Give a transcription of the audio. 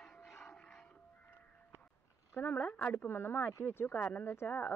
ഇപ്പോൾ നമ്മൾ അടുപ്പുമെന്ന് മാറ്റി വെച്ചു. കാരണം എന്താ വെച്ചാൽ